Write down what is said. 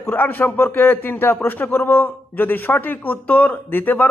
কোরআন সম্পর্কে তিনটা প্রশ্ন করব, যদি সঠিক উত্তর দিতে পারো।